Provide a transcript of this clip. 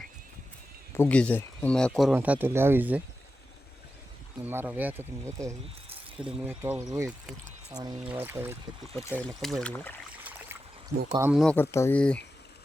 પૂગી જાય. એમાં કોરવાણ થતું એટલે આવી જાય. ને મારો વ્યાહ તો તમને બતાવી, ખેડૂતનો વેહ તો આવો જ હોય જ તે. પાણી વાળતા હોય, ખેતી કરતા હોય એટલે ખબર જ હોય. બહુ કામ ન કરતા હોય એ.